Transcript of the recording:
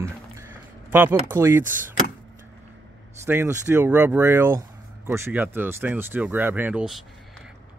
Pop-up cleats, stainless steel rub rail. Of course, you got the stainless steel grab handles.